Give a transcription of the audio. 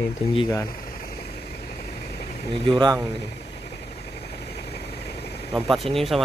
Tinggi kan. Ini jurang nih. Lompat sini bisa.